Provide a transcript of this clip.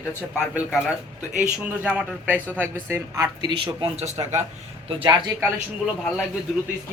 এটা হচ্ছে purple colour. তো এই সুন্দর জামাটার প্রাইসও থাকবে সেম 3850 টাকা। তো যার যে কালেকশনগুলো ভালো লাগবে দ্রুত।